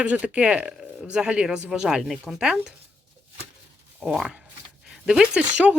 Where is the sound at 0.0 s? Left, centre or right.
Right.